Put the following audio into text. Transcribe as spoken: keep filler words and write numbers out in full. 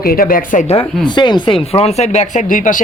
এটা back side না? Same same front side, back side দুই পাশে।